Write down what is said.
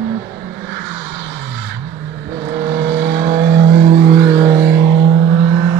(no speech)